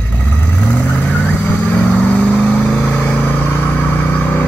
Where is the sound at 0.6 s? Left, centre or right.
Centre.